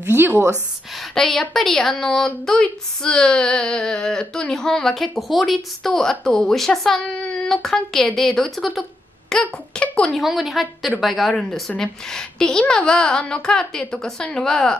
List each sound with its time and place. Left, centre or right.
0.0 s speech: right
1.1 s a woman's voice: centre
9.3 s a woman's voice: centre